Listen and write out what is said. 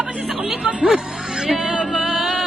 Sa akong likod.